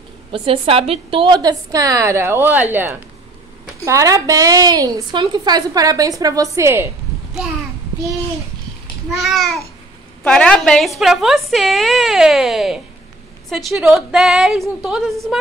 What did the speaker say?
Você sabe todas, cara. Olha. Parabéns. Como que faz o parabéns pra você? Parabéns pra você. Você tirou 10 em todas as